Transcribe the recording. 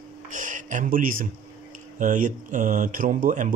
Embolism, ये thrombo.